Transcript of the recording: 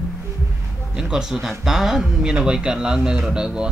អញ្ចឹងគាត់សួរថាតើមានអ្វីកើតឡើងនៅរដូវវស្